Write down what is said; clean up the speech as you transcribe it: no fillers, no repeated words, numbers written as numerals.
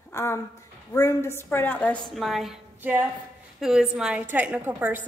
Room to spread out. That's my Jeff, who is my technical person.